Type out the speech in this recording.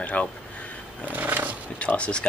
Might help. We toss this guy.